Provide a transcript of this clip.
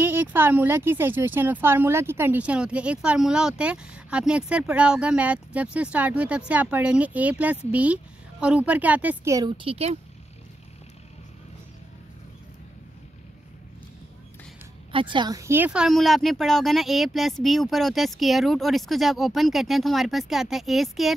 ये एक फार्मूला की सिचुएशन, फार्मूला की कंडीशन होती है। एक फार्मूला होता है, आपने अक्सर पढ़ा होगा मैथ जब से स्टार्ट हुए तब से आप पढ़ेंगे, ए प्लस बी और ऊपर क्या आता है स्क्वायर रूट, ठीक है। अच्छा, ये फार्मूला आपने पढ़ा होगा ना, ए प्लस बी ऊपर होता है स्क्वायर रूट, और इसको जब ओपन करते हैं तो हमारे पास क्या आता है, ए स्क्वायर।